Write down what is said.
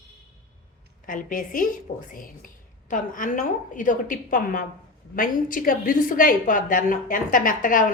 కలిపేసి పోసేయండి. అన్నం ఇది ఒక టిప్ అమ్మ, మంచిగా బిరుసుగా అయిపోద్ది అన్నం. ఎంత మెత్తగా.